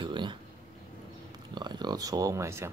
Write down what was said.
Thử nhé, gọi cho số ông này xem.